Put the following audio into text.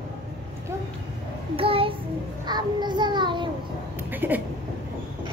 Guys, आप नजर आ रहे हो।